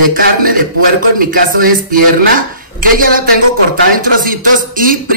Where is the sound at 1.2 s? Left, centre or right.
Right.